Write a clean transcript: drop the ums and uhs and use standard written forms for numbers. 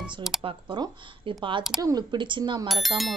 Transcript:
சொல்லிட்டு பார்க்க போகிறோம். இது பார்த்துட்டு உங்களுக்கு பிடிச்சிருந்தா மறக்காமல்.